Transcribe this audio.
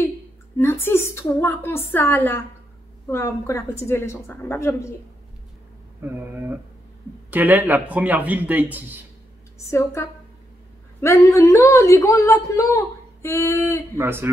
Nan ti istwa konsa la. Waw, m konn ap etidye leson sa. M pap janm bliye. Quelle est la première ville d'Haïti? Se Okap. Men non, li gon lòt non. E. Bah, c'est.